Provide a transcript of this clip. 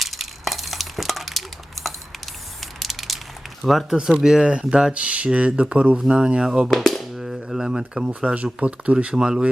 Warto sobie dać do porównania obok element kamuflażu, pod który się maluje.